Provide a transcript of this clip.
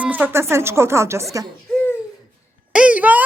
Mutfaktan sana çikolata alacağız, gel. Eyvah!